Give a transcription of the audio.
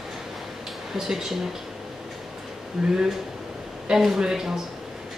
Après celui de chez MAC. Le NW15.